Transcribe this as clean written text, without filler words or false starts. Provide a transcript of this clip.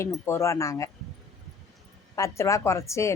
30 ரூபான்னாங்க. 10 ரூபா குறைச்சி.